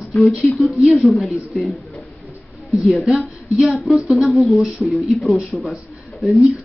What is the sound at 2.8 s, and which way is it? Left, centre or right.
Speech, centre.